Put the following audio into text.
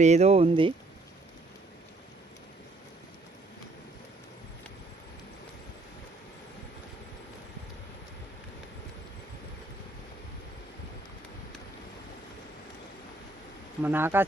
ఏదో ఉంది. నాకా.